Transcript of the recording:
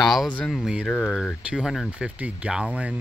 1,000 liter or 250 gallon